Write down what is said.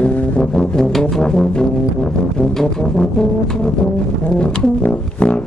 (no speech)